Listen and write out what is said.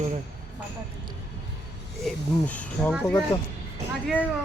শঙ্করকে তো আজকে।